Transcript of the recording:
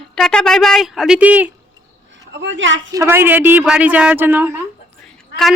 Tata, bye bye Aditi. সবাই ready বাড়ি যাওয়ার জন্য।